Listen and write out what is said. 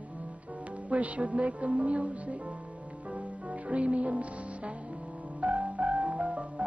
Wish you'd make the music dreamy and sad.